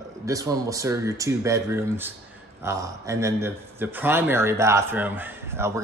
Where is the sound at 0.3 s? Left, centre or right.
Centre.